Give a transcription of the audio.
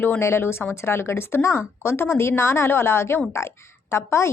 నెలలు, సంవత్సరాలు గడుస్తున్నా కొంతమంది నాణాలు అలాగే ఉంటాయి తప్ప.